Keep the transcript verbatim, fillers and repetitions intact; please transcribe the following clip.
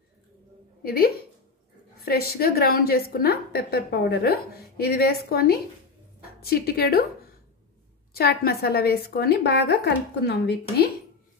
ఇది ఫ్రెష్గా గ్రౌండ్ చేసుకున్న పెప్పర్ పౌడరు. ఇది వేసుకొని చిటికెడు చాట్ మసాలా వేసుకొని బాగా కలుపుకుందాం వీటిని.